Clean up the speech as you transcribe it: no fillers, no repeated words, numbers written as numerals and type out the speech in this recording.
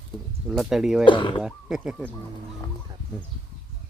ลอตเตอรี่ไว้แล้วหรือวะ อืมครับ